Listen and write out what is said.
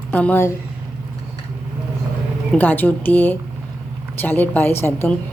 আমার গাজর দিয়ে চালের পায়েস একদম।